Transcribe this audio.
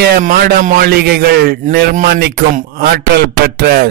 மாட மாளிகைகள் நிர்மாணிக்கும் ஆற்றல் பெற்ற.